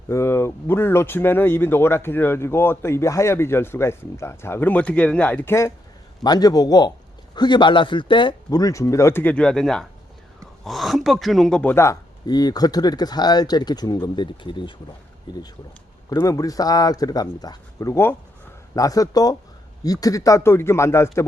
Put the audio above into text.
물을 놓치면은 잎이 노랗게 져지고 또 잎이 하엽이 질 수가 있습니다. 자, 그럼 어떻게 해야 되냐? 이렇게 만져보고 흙이 말랐을 때 물을 줍니다. 어떻게 줘야 되냐? 흠뻑 주는 것보다 이 겉으로 이렇게 살짝 이렇게 주는 겁니다. 이렇게 이런 식으로, 이런 식으로. 그러면 물이 싹 들어갑니다. 그리고 나서 또 이틀 있다 또 이렇게 만났을 때.